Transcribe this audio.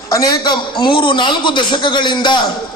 ಅನೇಕ 3-4 ದಶಕಗಳಿಂದ.